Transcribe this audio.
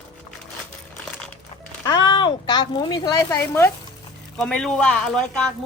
อ้าวกากหมูมีอะไรใส่หมด ก็ไม่รู้ว่าอร่อยกากหมู